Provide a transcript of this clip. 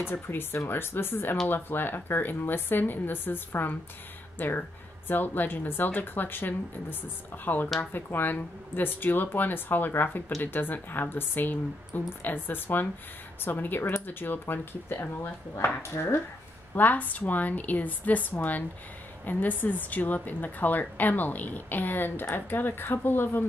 Are pretty similar. So this is MLF Lacquer in Listen, and this is from their Legend of Zelda collection, and this is a holographic one. This Julep one is holographic, but it doesn't have the same oomph as this one. So I'm going to get rid of the Julep one, keep the MLF Lacquer. Last one is this one, and this is Julep in the color Emily, and I've got a couple of them.